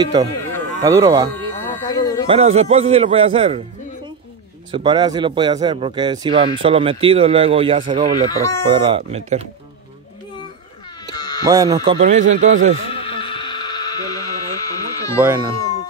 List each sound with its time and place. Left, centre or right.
0.0 s speech: centre
1.3 s a sound: centre
2.2 s speech: centre
4.6 s speech: centre
8.3 s speech: centre
8.7 s speech: centre
11.1 s a sound: centre
11.4 s speech: centre
12.9 s a sound: centre
15.1 s speech: centre